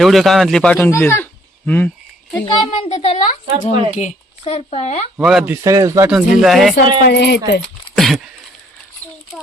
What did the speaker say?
एवढे कानातले पाठवून दिले. हे काय म्हणते त्याला? झुमके. सरपळ्या. बघा, ती सगळे पाठवून दिलं आहे. सरपळे आहेत.